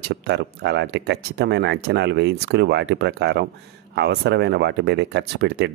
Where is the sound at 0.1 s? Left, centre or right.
Right.